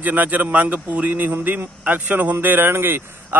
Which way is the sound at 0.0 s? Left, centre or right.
Right.